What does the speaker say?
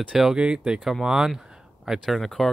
The tailgate, they come on. I turn the car.